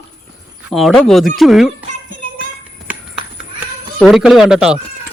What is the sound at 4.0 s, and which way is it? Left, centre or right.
Speech, centre.